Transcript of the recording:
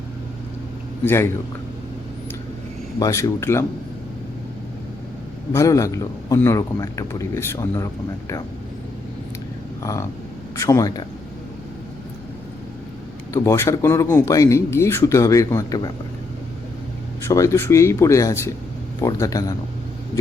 যাই হোক, বাসে উঠলাম, ভালো লাগলো, অন্যরকম একটা পরিবেশ, অন্যরকম একটা সময়টা। তো বসার কোনো রকম উপায় নেই, গিয়েই শুতে হবে এরকম একটা ব্যাপার। সবাই তো শুয়েই পড়ে আছে, পর্দা টাঙানো।